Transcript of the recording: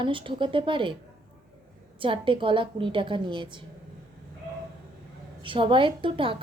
মানুষ ঠকাতে পারে? চারটে কলা 20 টাকা নিয়েছে। সবাইয়ের তো টাকা।